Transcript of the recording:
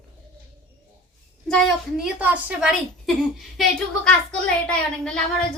যাই হোক, নিয়ে তো আসছে বাড়ি, এইটুকু কাজ করলে এটাই অনেক, নাহলে আমার ওই।